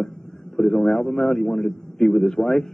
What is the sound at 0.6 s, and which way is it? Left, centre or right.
A man's voice, centre.